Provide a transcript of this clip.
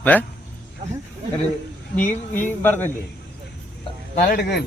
ഏ? നീ പറഞ്ഞില്ലേ, തല എടുക്കുന്നില്ലേ?